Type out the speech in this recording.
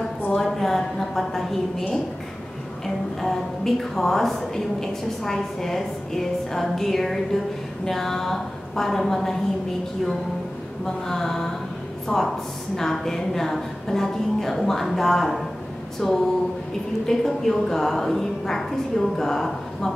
Ako na napatahimik and because yung exercises is geared na para manahimik yung mga thoughts natin na palaging umaandar. So, if you take up yoga, you practice yoga,